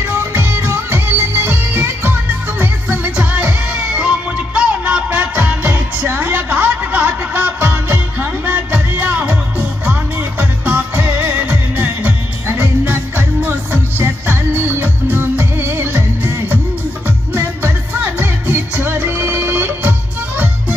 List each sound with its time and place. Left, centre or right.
0.1 s music: right
2.6 s music: right